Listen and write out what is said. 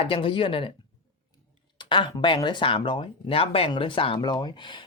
ยังขยื่นนะเนี่ย อ่ะแบ่งเลย300นะแบ่งเลย300